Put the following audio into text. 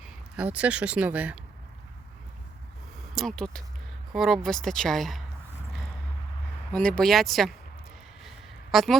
А оце щось нове. Ну, тут хвороб вистачає. Вони бояться.